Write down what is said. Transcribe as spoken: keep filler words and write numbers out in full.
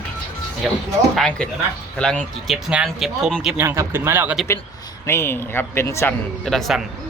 นี่ครับทางขึ้นนะกำลังเก็บงานเก็บพรมเก็บหยังครับขึ้นมาแล้วก็จะเป็นนี่ครับเป็นสั้นแต่ละสั้น